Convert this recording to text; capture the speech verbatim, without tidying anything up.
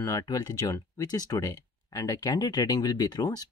twelfth June, which is today, and candle trading will be through.